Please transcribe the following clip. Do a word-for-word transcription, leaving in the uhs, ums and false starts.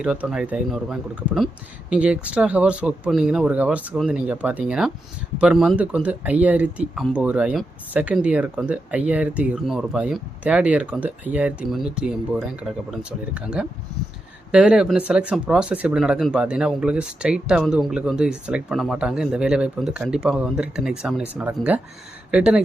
இருபத்தொன்னாயிரத்தி ஐநூறுரூபாயும் கொடுக்கப்படும். நீங்கள் extra hours work பண்ணிங்கன்னா ஒரு ஹவர்ஸ்க்கு வந்து நீங்கள் பார்த்தீங்கன்னா பர் மந்த்துக்கு வந்து ஐயாயிரத்தி ஐம்பது ரூபாயும், செகண்ட் இயருக்கு வந்து ஐயாயிரத்தி இருநூறுபாயும், தேர்ட் இயருக்கு வந்து ஐயாயிரத்தி முந்நூற்றி எண்பது ரூபாயும் கிடைக்கப்படும் சொல்லியிருக்காங்க. இந்த வேலை வாய்ப்பு செலெக்ஷன் ப்ராசஸ் எப்படி நடக்குன்னு பார்த்தீங்கன்னா, உங்களுக்கு ஸ்ட்ரைட்டாக வந்து உங்களுக்கு வந்து செலக்ட் பண்ண மாட்டாங்க. இந்த வேலை வாய்ப்பு வந்து கண்டிப்பாக வந்து ரிட்டன் எக்ஸாமினேஷன் நடக்குங்க. ரிட்டன்.